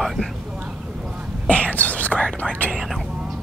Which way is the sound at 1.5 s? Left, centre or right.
Left.